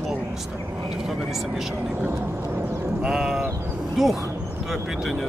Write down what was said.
Slovo Ustava, protiv toga nisam išao nikad. A duh, to je pitanje.